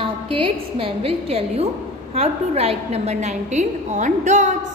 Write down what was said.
Now kids, ma'am will tell you how to write number 19 on dots.